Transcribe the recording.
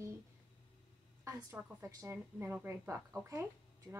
A historical fiction middle grade book, okay? Do not.